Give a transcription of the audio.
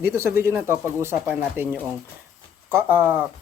Dito sa video na to, pag-uusapan natin yung